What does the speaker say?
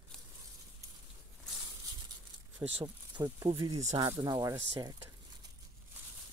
Foi pulverizado na hora certa.